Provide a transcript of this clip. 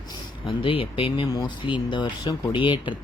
வந்து எப்பயுமே மோஸ்ட்லி இந்த வருஷம் கொடியேற்ற.